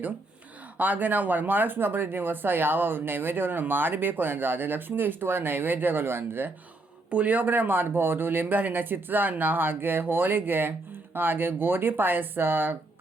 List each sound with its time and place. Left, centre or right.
0.8 s speech: right
7.1 s speech: right